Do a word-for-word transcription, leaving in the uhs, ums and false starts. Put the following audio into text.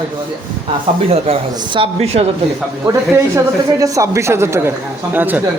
ছাব্বিশ হাজার টাকা রাখা যাবে। ছাব্বিশ হাজার টাকা। ছাব্বিশ। ওটা তেইশ হাজার টাকা, এটা ছাব্বিশ হাজার টাকা। হ্যাঁ, সম্পূর্ণ। আচ্ছা।